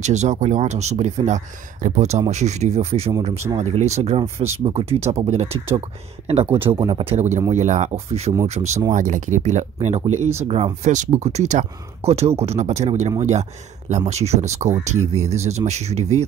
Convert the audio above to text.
Mchezo wako ile watu Super Defender, reporter wa Mashishu TV official Moto Msemaji kule Instagram, Facebook, Twitter pamoja na TikTok. Nenda kote huko unapatikana kwa jina moja la official Moto Msemaji, lakini pia nenda kule Instagram, Facebook, Twitter, kote huko tunapatikana kwa jina moja la Mashishu_TV. This is Mashishu TV.